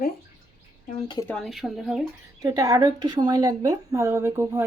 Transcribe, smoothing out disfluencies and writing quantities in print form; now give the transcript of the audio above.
এবং খেতে অনেক সুন্দর হবে। তো এটা আরও একটু সময় লাগবে ভালোভাবে কুক হওয়ার।